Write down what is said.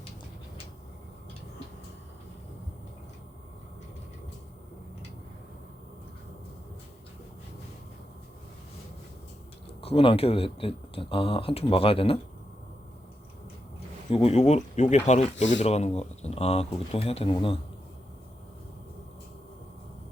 그건 안 켜도 돼. 아, 한쪽 막아야 되나? 요게 바로 여기 들어가는 거잖아. 아, 거기 또 해야 되는구나.